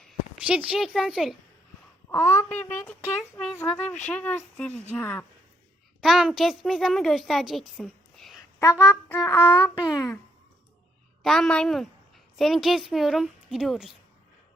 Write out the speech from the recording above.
Bir şey diyeceksen söyle. Abi beni kesmeyin, sana bir şey göstereceğim. Tamam, kesmeyiz ama göstereceksin. Tamamdır abi. Tamam maymun. Seni kesmiyorum. Gidiyoruz.